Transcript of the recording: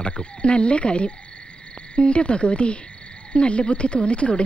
നടക്കും. നല്ല കാര്യം. എന്റെ ഭഗവതി, നല്ല ബുദ്ധി തോന്നിച്ചു തുടങ്ങി.